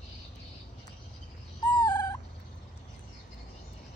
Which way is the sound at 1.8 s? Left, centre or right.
Centre.